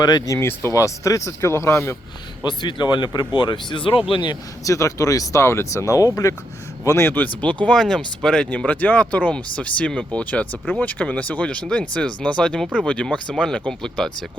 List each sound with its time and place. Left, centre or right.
0.0 s speech: left
0.3 s speech: left
0.7 s speech: left
2.4 s speech: left
4.6 s speech: left
5.4 s speech: left
6.8 s speech: left
7.8 s speech: centre